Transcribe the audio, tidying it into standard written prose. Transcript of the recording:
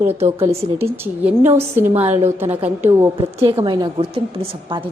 తో కలిసి నటించి ఎన్నో సినిమాలలో తనకంటూ ఓ ప్రత్యేకమైన గుర్తింపును సంపాదించారు.